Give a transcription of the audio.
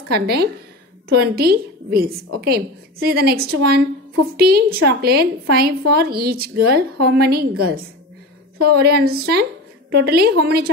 Contain 20 wheels. Okay, see the next one, 15 chocolate, 5 for each girl. How many girls? So what do you understand? Totally how many